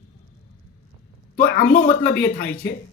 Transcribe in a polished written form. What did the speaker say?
તો આમનો મતલબ એ થાય છે.